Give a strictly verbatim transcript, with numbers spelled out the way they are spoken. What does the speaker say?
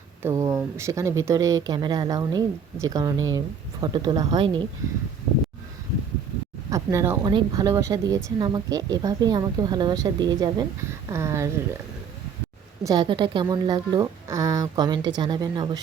তো সেখানে ভিতরে ক্যামেরা অ্যালাউ নেই, যে কারণে ফটো তোলা হয়নি। আপনারা অনেক ভালোবাসা দিয়েছেন আমাকে, এভাবেই আমাকে ভালোবাসা দিয়ে যাবেন। আর জায়গাটা কেমন লাগলো কমেন্টে জানাবেন অবশ্যই।